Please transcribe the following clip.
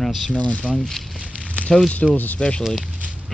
Around smelling fungi, toadstools especially.